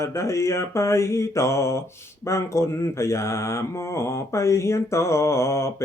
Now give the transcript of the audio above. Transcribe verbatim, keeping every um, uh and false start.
ได้ไปต่อ บางคนพยาหมอไปเฮียนต่อ